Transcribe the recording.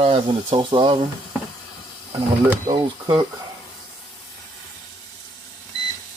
Fries in the toaster oven, and I'm gonna let those cook.